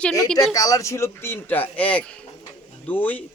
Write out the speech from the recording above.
জন্য কিন্তু কালার ছিল তিনটা, 1, 2।